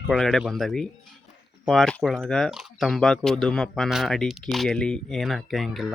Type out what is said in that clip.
ಒಳಗಡೆ ಬಂದವಿ. ಪಾರ್ಕ್ ಒಳಗ ತಂಬಾಕು, ಧೂಮಪಾನ, ಅಡಿಕೆ ಎಲಿ ಏನು ಹಾಕಂಗಿಲ್ಲ.